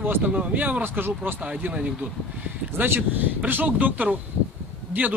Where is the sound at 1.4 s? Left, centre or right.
Centre.